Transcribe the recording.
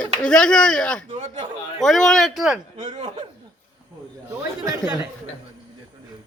Vijesh 1 ball 8 run.